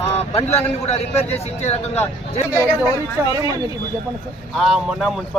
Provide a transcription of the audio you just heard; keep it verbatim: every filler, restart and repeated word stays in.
బండ్లన్నీ కూడా రిపేర్ చేసి ఇచ్చే రకంగా. ఎవరు ఇచ్చారు మరి మీకు చెప్పండి సార్. మొన్న మున్సిపల్.